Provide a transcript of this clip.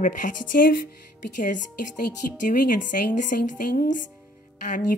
Repetitive, because if they keep doing and saying the same things and you